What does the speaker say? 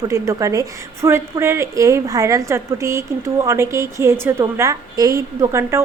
চটপটির দোকানে। ফরিদপুরের এই ভাইরাল চটপটি কিন্তু অনেকেই খেয়েছো তোমরা। এই দোকানটাও।